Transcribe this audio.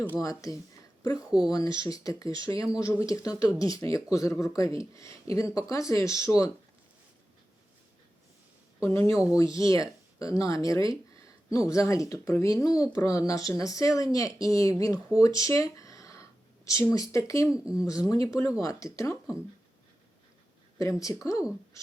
Приховане щось таке, що я можу витягнути, дійсно, як козир в рукаві. І він показує, що у нього є наміри, ну, взагалі тут про війну, про наше населення, і він хоче чимось таким зманіпулювати Трампом. Прям цікаво.